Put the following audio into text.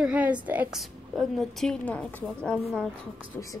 Has the X, the two, not Xbox, I'm not Xbox 360.